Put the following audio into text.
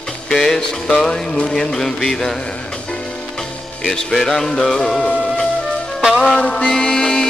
Que estoy muriendo en vida, esperando por ti.